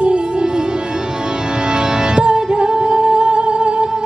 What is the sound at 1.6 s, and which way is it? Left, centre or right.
Music, right.